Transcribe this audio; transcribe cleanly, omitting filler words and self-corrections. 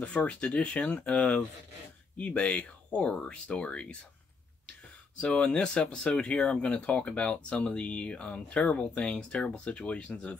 The first edition of eBay Horror Stories. So in this episode here, I'm going to talk about some of the terrible things, terrible situations that have